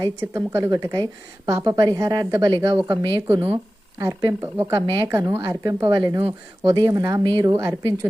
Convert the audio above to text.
ప్రాయశ్చిత్తము కలుగుటకై పాప పరిహారార్థ బలిగా ఒక మేకను అర్పింపవలెను. ఉదయమున మీరు అర్పించు.